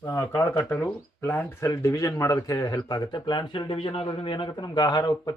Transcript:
ಕಾಳು ಕಟ್ಟಲು, plant cell division ಮಾಡೋದಕ್ಕೆ ಹೆಲ್ಪ್ ಆಗುತ್ತೆ. Plant cell division ಆಗೋದ್ರಿಂದ ಏನಾಗುತ್ತೆ? ನಮ್ಗೆ ಆಹಾರ ಉತ್ಪತ್ತಿ.